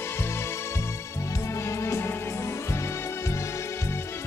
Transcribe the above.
(no speech)